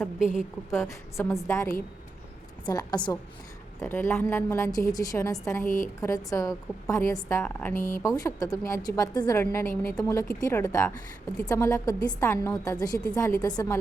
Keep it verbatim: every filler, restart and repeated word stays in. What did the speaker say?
सभ्य आहे, खूप समजदार आहे. चला असो. तर लहान लहान मुलांचे हे जे क्षण असताना हे खरंच खूप भारी असतात. आणि पाहू शकता तुम्ही, अजिबातच रडणं नाही, नाही तर मुलं किती रडता, पण तिचा मला कधीच ताण नव्हता. जशी ती झाली तसं मला.